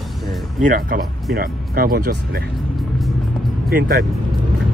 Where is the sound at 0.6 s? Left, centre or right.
Right.